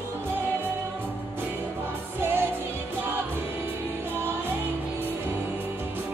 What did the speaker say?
Pela sede que havia em mim.